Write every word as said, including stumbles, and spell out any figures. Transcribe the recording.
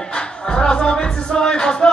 Agora só aumenta esse som aí, Faustão.